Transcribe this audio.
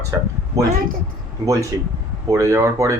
আচ্ছা, বলছি বলছি, পড়ে যাওয়ার পরে।